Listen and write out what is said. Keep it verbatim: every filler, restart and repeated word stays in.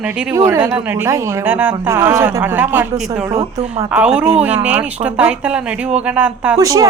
ನಡೀರಿ ಹೊರಡೋಣ, ನಡೀರಿ ಹೊರಡೋಣ ಅಂತ ಹಠ ಮಾಡ್ತಿದ್ದವಳು. ಅವರು ಇನ್ನೇನು ಇಷ್ಟೊತ್ತಾಯ್ತಲ್ಲ, ನಡಿ ಹೋಗೋಣ ಅಂತ. ಖುಷಿ.